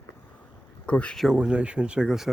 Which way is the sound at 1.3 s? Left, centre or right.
Centre.